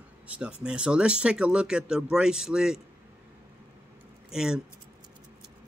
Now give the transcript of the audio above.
Stuff, man. So let's take a look at the bracelet and.